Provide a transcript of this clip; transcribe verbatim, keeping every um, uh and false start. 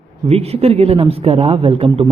ವೀಕ್ಷಕರಿಗೆಲ್ಲ ನಮಸ್ಕಾರ, welcome to.